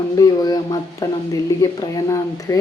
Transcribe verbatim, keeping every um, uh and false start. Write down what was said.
ಇವಾಗ ಮತ್ತೆ ನಮ್ದು ಎಲ್ಲಿಗೆ ಪ್ರಯಾಣ ಅಂಥೇಳಿ.